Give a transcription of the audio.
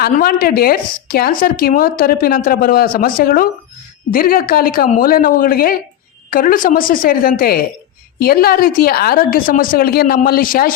Unwanted hairs, cancer chemotherapy ನಂತರ ಬರುವ ಸಮಸ್ಯೆಗಳು, ದೀರ್ಘಕಾಲಿಕ ಮೂಲೆ ನೋವುಗಳಿಗೆ, ಕರುಳು ಸಮಸ್ಯೆ ಸೇರಿದಂತೆ ಎಲ್ಲ ರೀತಿಯ ಆರೋಗ್ಯ ಸಮಸ್ಯೆಗಳಿಗೆ ನಮ್ಮಲ್ಲಿ ಶಾಶ್ವತ.